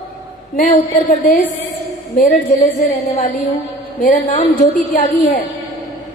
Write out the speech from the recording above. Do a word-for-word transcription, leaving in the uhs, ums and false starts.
मैं उत्तर प्रदेश मेरठ जिले से रहने वाली हूँ। मेरा नाम ज्योति त्यागी है।